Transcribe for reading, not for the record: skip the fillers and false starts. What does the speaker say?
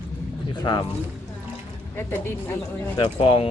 ที่ขาม ได้แต่ดินอีก แต่ฟอง